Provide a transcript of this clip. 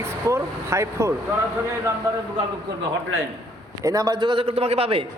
6454। সরাসরি এই নাম্বারে যোগাযোগ করবে, হটলাইন। এই নাম্বার যোগাযোগ করে তোমাকে পাবে।